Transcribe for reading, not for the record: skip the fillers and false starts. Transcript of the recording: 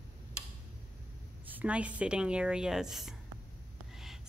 It's nice sitting areas.